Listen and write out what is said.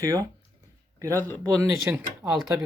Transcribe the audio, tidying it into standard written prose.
Biraz bunun için alta bir